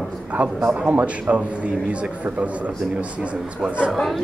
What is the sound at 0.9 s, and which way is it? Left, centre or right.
Speech, right.